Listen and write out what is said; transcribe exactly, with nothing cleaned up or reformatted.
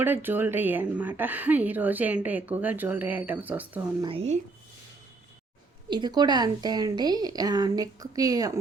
కూడా జ్యువెలరీ అనమాట. ఈరోజు ఏంటో ఎక్కువగా జ్యువెలరీ ఐటమ్స్ వస్తూ ఉన్నాయి. ఇది కూడా అంతే అండి, నెక్కి.